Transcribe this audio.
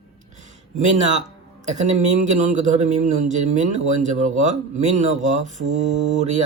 মিনা, এখানে মিমকে নুনকে ধরবে, মিম নুন জের মিন, গইন জবর গ, মিন গ ফুরি।